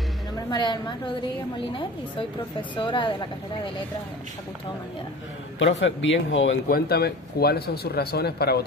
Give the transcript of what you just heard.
Mi nombre es María del Mar Rodríguez Moliner y soy profesora de la carrera de Letras de la Facultad de Humanidades. Profe, bien joven, cuéntame cuáles son sus razones para votar.